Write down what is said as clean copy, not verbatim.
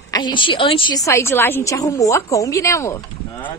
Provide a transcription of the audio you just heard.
A gente, antes de sair de lá, a gente arrumou a Kombi, né, amor? Ah,